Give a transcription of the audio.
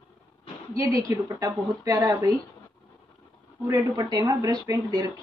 ये देखिए दुपट्टा बहुत प्यारा है भाई, पूरे दुपट्टे में ब्रश पेंट दे रखी।